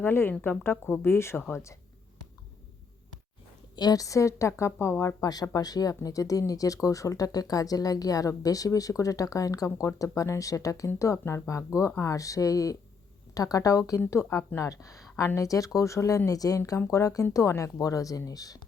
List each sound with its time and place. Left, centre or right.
0.0 s speech: left
3.8 s speech: left
5.2 s speech: left